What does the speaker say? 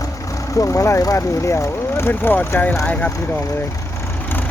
พวงมาลัยว่านี่แล้วเอ้ยเพิ่นพอใจหลายครับพี่น้องเอ้ย